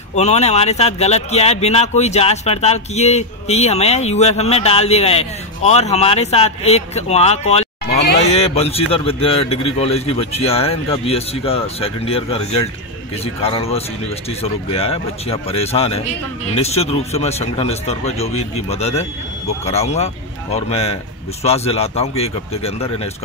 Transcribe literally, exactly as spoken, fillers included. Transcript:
उन्होंने हमारे साथ गलत किया है, बिना कोई जांच पड़ताल किए ही हमें यूएफएम में डाल दिए गए और हमारे साथ एक वहाँ कॉलेज। मामला ये बंशीधर विद्या डिग्री कॉलेज की बच्चियां हैं, इनका बीएससी का सेकंड ईयर का रिजल्ट किसी कारणवश यूनिवर्सिटी से रुक गया है। बच्चियां परेशान हैं। निश्चित रूप से मैं संगठन स्तर पर जो भी इनकी मदद है वो कराऊंगा और मैं विश्वास दिलाता हूं कि एक हफ्ते के अंदर इन्हें इसका।